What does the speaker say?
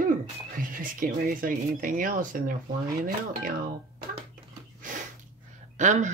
Ooh, I just can't ready to say anything else, and they're flying out, y'all. I'm